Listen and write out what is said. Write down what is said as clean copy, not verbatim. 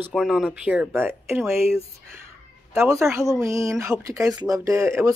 Going on up here, but anyways, that was our Halloween. Hope you guys loved it. It was